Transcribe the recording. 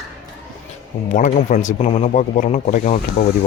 வணக்கம் ஃப்ரெண்ட்ஸ், இப்போ நம்ம என்ன பார்க்க போகிறோம்னா கொடைக்கானல் ட்ரிப்பை பற்றி.